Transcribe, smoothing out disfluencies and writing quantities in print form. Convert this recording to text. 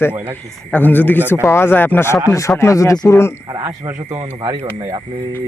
এখন যদি কিছু পাওয়া যায়, আপনার স্বপ্ন যদি পূরণ। আর আশেপাশে তো কোনো বাড়ি ঘর নাই আপনি।